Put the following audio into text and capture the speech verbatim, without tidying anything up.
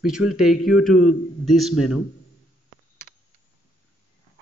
which will take you to this menu.